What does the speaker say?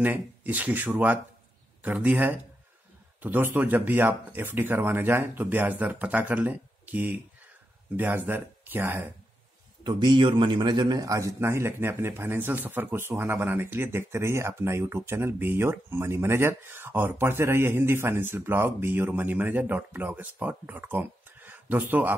ने इसकी शुरुआत कर दी है। तो दोस्तों, जब भी आप एफडी करवाने जाएं तो ब्याज दर पता कर लें कि ब्याज दर क्या है। तो be your money manager में आज इतना ही, लेकिन अपने फाइनेंशियल सफर को सुहाना बनाने के लिए देखते रहिए अपना YouTube channel be your money manager और पढ़ते रहिए Hindi financial blog beyourmoneymanager.blogspot.com। दोस्तों,